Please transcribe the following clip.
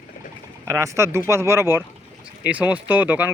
রাস্তার দুপাশ বরাবর এই সমস্ত দোকান।